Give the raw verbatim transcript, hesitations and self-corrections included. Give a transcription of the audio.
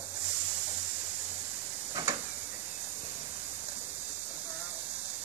(no speech)